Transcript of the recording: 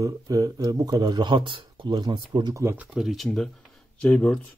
Ve bu kadar rahat kullanılan sporcu kulaklıkları içinde Jaybird.